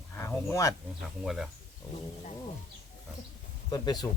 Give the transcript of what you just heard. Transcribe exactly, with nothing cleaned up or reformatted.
หาหกงวด หาหกงวดแล้ว โอ้ เพิ่นไปสูบ